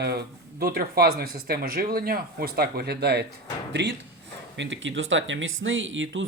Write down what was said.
До трьохфазної системи живлення. Ось так виглядає дріт. Він такий достатньо міцний, і тут.